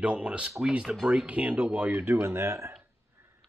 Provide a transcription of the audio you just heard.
You don't want to squeeze the brake handle while you're doing that.